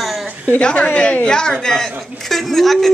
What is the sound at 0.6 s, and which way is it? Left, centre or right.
A woman's voice, centre.